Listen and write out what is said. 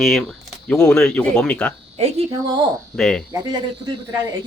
요거 오늘 요거 네. 뭡니까? 애기 병어. 네. 야들야들 부들부들한 애기.